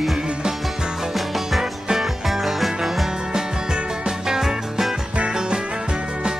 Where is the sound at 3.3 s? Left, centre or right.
Right.